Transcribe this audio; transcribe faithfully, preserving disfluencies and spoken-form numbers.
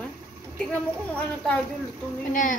Tingnan mo kung ano tawag yun. Luto na yun. Ano?